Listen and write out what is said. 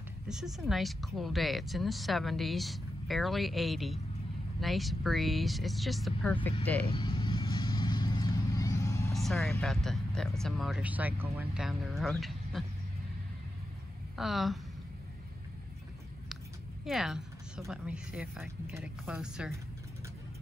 This is a nice cool day. It's in the 70s, barely 80. Nice breeze. It's just the perfect day. Sorry about that. That was a motorcycle went down the road. Yeah, so let me see if I can get it closer.